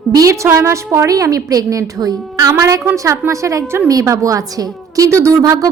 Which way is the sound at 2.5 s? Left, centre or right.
Right.